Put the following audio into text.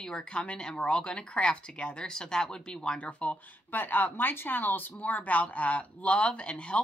You are coming and we're all going to craft together, so that would be wonderful. But my channel is more about love and help.